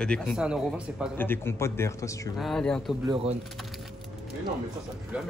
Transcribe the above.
Il y a des Ah, c'est 1,20 €, c'est pas grave. Il y a des compotes derrière toi si tu veux. Ah, allez, un Toblerone. Mais non, mais ça pue la merde.